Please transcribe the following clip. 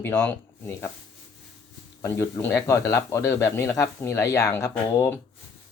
พี่น้องนี่ครับ วันหยุดลุงแอ๊กก็จะรับออเดอร์แบบนี้นะครับ มีหลายอย่างครับผม